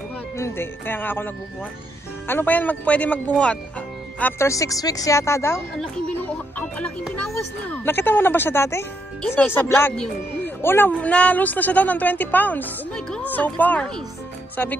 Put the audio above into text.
Hindi. Kaya nga ako nagbubuhat. Ano pa yan pwede magbuhat? After 6 weeks yata daw. Ang laking binawas niya. Nakita mo na ba siya dati? Hindi, sa vlog. Niyo. Una, na-lose na siya daw ng 20 pounds. Oh my God. that's So far. Nice. Sabi